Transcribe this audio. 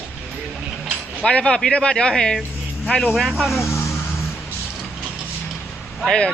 บาจะฝากปีได้ป่ะเดี๋ยวให้ถ่ายรูปนะเข้าหนึ่ง ใช่